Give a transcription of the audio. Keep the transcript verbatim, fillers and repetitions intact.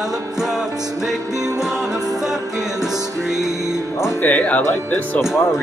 Malaprops make me wanna fucking scream. Okay, I like this so far.